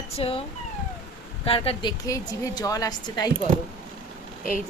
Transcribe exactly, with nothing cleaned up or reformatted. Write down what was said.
কার কার দেখে জিভে জল আসছে তাই বলো। এই।